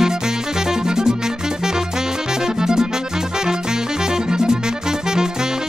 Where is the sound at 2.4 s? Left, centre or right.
Right.